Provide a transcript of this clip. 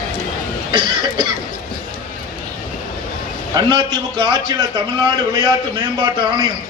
அதிமுக ஆட்சியில் தமிழ்நாடு விளையாட்டு மேம்பாட்டு ஆணையம்.